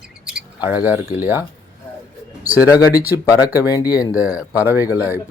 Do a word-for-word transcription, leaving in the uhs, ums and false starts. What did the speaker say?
அழகாக இருக்கு இல்லையா? சிறகடிச்சு பறக்க வேண்டிய இந்த பறவைகளை.